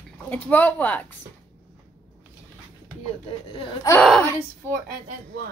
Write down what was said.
It's Roblox. Yeah, okay, what is 4 and 1?